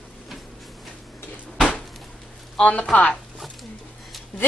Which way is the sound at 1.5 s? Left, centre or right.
Left.